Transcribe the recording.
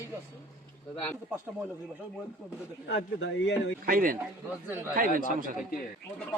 পাঁচটা মহিলা খাইবেন খাইবেন, সমস্যা নেই।